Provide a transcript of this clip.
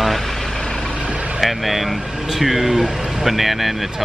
And then 2 banana and Nutella.